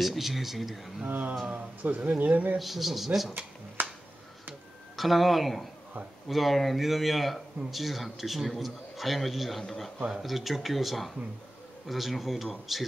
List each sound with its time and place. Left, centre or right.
0.0 s speech: centre
1.0 s a sound: right
1.5 s speech: right
2.6 s speech: centre
3.8 s a sound: right
4.9 s speech: centre